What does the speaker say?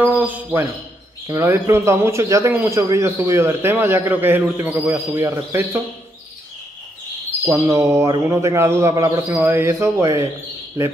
Bueno, que me lo habéis preguntado mucho, ya tengo muchos vídeos subidos del tema, ya creo que es el último que voy a subir al respecto. Cuando alguno tenga duda para la próxima vez y eso, pues le